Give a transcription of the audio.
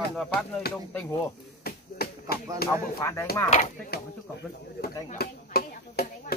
Phát nơi trong Tây Hồ. Au bưng phán đánh mà. Đánh.